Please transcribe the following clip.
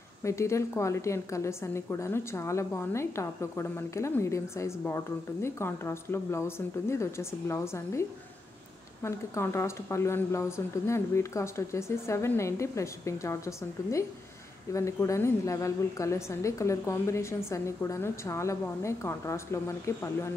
Material quality and colours అన్నీ కూడాను చాలా బాగున్నాయి. టాప్లో కూడా మనకి ఇలా medium size border ఉంటుంది. కాంట్రాస్ట్లో బ్లౌజ్ ఉంటుంది. ఇది వచ్చేసి బ్లౌజ్ అండి. మనకి కాంట్రాస్ట్ పళ్ళు అండ్ బ్లౌజ్ ఉంటుంది. అండ్ వీటి కాస్ట్ వచ్చేసి 790 plus shipping charges ఉంటుంది. ఇవన్నీ కూడాను ఇందులో అవైలబుల్ కలర్స్ అండి. కలర్ కాంబినేషన్స్ అన్నీ కూడాను చాలా బాగున్నాయి. కాంట్రాస్ట్లో మనకి పళ్ళు అండ్